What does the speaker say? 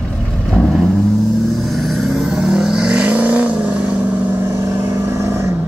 (no speech)